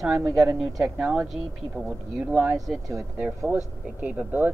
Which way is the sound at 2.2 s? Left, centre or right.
Centre.